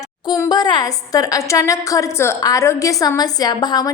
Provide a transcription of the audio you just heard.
कुंभ रास तर अचानक खर्च, आरोग्य समस्या, भावनिक.